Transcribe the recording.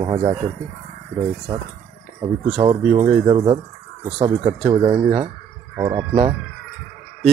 वहाँ जा कर के पूरा एक साथ। अभी कुछ और भी होंगे इधर उधर, वो सब इकट्ठे हो जाएंगे यहाँ और अपना।